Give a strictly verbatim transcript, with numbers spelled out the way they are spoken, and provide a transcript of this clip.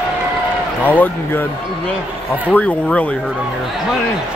Not looking good. A three will really hurt him here. Money.